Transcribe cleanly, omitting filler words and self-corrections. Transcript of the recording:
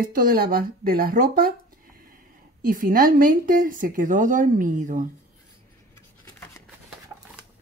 De la ropa y finalmente se quedó dormido.